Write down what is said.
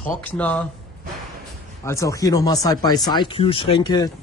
Trockner, als auch hier nochmal Side-by-Side-Kühlschränke.